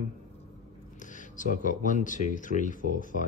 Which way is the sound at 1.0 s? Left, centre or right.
Left.